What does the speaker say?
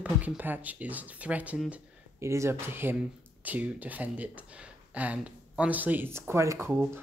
Pumpkin patch is threatened, it is up to him to defend it. And honestly, it's quite a cool